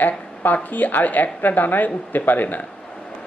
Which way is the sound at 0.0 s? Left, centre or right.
Left.